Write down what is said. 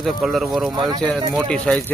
Colour વાળો માલ છે અને મોટી સાઈઝ છે.